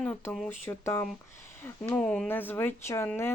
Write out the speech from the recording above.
Тому що там, ну, незвичайно.